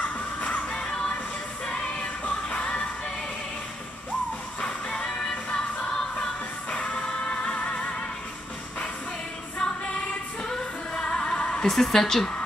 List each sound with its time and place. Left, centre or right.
0.0 s music: left
0.7 s music: left
4.6 s music: left
10.4 s female singing: centre
11.6 s a woman's voice: centre